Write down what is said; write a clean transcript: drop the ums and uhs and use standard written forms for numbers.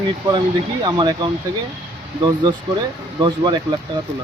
Minute পর আমি দেখি আমার অ্যাকাউন্ট থেকে 10 10 করে 10 বার 1 লাখ টাকা তোলা।